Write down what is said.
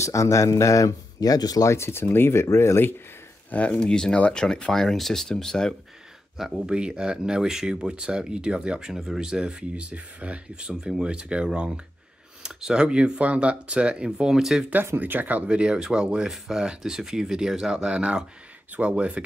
And then, yeah, just light it and leave it, really. I'm using an electronic firing system, so that will be no issue, but you do have the option of a reserve fuse if something were to go wrong. So I hope you found that informative. Definitely check out the video. It's well worth, there's a few videos out there now. It's well worth a